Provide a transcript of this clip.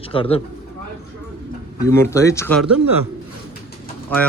Çıkardım. Yumurtayı çıkardım da.